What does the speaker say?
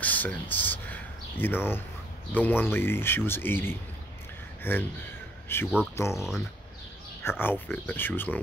Sense. You know, the one lady, she was 80, and she worked on her outfit that she was going to